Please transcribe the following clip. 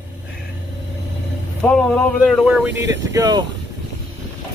Funnel it over there to where we need it to go.